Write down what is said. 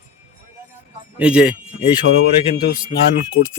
এই যে এই সরোবরে কিন্তু স্নান করতে।